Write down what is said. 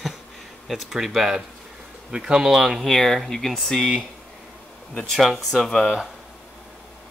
It's pretty bad. If we come along here, you can see the chunks of